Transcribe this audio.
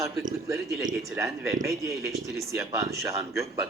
Çarpıklıkları dile getiren ve medya eleştirisi yapan Şahan Gökbakar.